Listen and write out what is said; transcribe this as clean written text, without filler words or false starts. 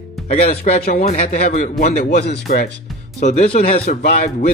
I got a scratch on one, had to have one that wasn't scratched. So this one has survived with